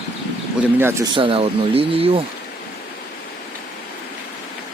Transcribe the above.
Будемо міняти все на одну лінію.